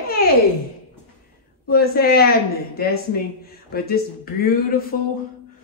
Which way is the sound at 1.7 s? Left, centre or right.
Left.